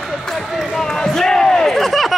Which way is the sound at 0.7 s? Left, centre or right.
Centre.